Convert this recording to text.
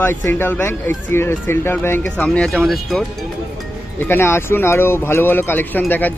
Central bank, এই central ব্যাংকের সামনে আছে আমাদের স্টোর। এখানে আসুন আরও ভালো ভালো কালেকশন দেখার।